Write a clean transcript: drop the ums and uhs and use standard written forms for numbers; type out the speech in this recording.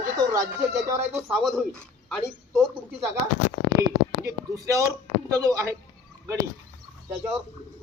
म्हणजे तो राज्य ज्याच्यावर आहे तो सावध होईल आणि तो तुमची जागा घेईल. म्हणजे दुसऱ्यावर तुमचा जो आहे गडी त्याच्यावर.